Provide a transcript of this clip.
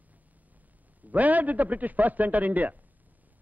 Where did the British first enter India?